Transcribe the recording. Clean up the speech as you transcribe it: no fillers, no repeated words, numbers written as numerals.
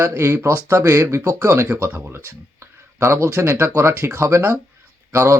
এই প্রস্তাবের বিপক্ষে অনেকে কথা বলেছেন। তারা বলছেন এটা করা ঠিক হবে না, কারণ